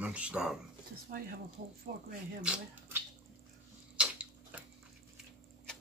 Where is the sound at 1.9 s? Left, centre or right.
Right.